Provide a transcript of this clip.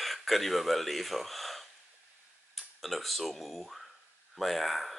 Ik kan niet met mijn leven. Ik ben nog zo moe. Maar ja.